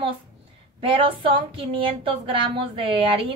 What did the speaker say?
Pero son 500 gramos de harina.